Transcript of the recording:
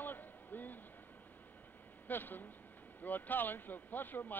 Balance these pistons to a tolerance of plus or minus.